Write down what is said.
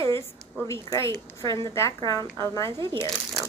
This will be great for in the background of my videos. So.